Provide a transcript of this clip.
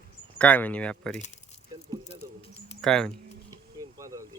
काय म्हणे व्यापारी, काय म्हणे?